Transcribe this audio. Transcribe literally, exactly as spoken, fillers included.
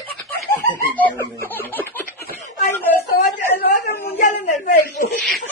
Ay, no, esto va a, esto va a ser mundial en el Facebook.